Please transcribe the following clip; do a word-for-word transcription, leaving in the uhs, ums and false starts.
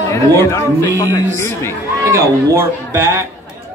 Warped knees. I got warped back.